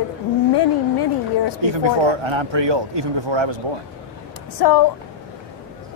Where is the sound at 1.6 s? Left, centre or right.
Right.